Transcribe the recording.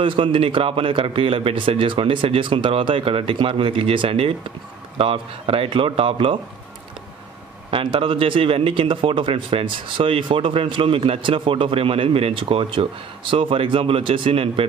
తీసుకొని దీన్ని క్రాప్ అనేది కరెక్ట్గా ఇలా పెట్టి సెట్ చేసుకోండి. సెట్ చేసుకున్న తర్వాత ఇక్కడ టిక్ మార్క్ మీద క్లిక్ చేసేయండి రైట్లో టాప్లో. అండ్ తర్వాత వచ్చేసి ఇవన్నీ కింద photo frames friends. So ఈ ఫోటో ఫ్రేమ్స్లో మీకు నచ్చిన ఫోటో ఫ్రేమ్ అనేది మీరు ఎంచుకోవచ్చు. So for example వచ్చేసి నేను